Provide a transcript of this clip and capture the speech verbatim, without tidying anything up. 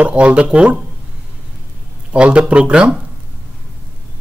All the code, all the program.